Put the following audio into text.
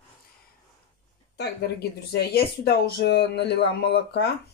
Так, дорогие друзья, я сюда уже налила молока.